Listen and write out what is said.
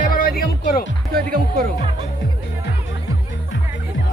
এবার ওইদিকে মুখ করো, ওইদিকে মুখ করো।